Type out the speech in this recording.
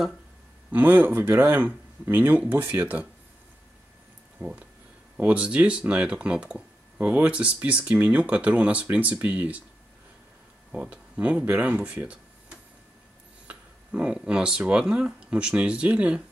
Мы выбираем меню буфета. Вот. Вот здесь, на эту кнопку, выводятся списки меню, которые у нас в принципе есть. Вот. Мы выбираем буфет. Ну, у нас всего одна, мучные изделия.